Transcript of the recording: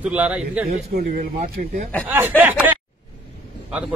మిత్రులారా, ఎందుకంటే తెలుసుకోండి వీళ్ళు మాట్లాడితే.